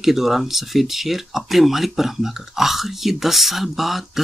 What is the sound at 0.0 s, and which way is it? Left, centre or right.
Speech, centre.